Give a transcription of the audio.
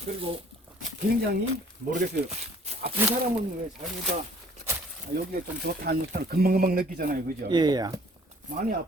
그리고 굉장히 모르겠어요. 아픈 사람은 왜 자기가 여기에 좀 좋다 안 좋다 금방금방 느끼잖아요. 그죠? 예, 예. 많이.